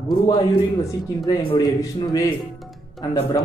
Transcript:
குருவாயூரில் வசிக்கின்ற எங்களுடைய விஷ்ணுவே, அந்த.